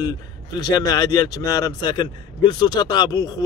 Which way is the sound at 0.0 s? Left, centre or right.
Centre.